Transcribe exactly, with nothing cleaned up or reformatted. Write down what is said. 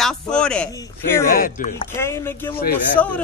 I saw that. Period. He came to give him a soda.